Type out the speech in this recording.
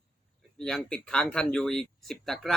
ยังติดค้างท่านอยู่อีก10ตะกร้า